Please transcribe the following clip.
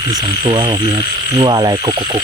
มีสองตัวครับผมนี่ครับไม่ว่าอะไรกกกก